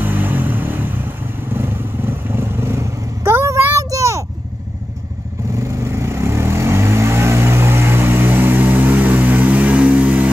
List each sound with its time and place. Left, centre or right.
0.0 s vehicle: right
3.7 s a sound: right
5.6 s vehicle: right